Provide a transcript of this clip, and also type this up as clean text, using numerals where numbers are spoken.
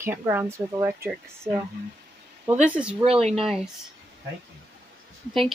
Campgrounds with electric. So, well, this is really nice. Thank you. Thank